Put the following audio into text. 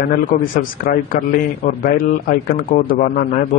Channel को भी subscribe कर लें और बेल आइकन को दबाना न भूलें।